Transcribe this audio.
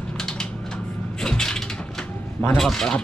Baka.